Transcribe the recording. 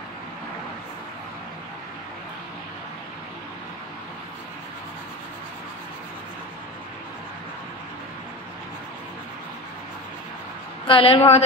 Colour बहुत।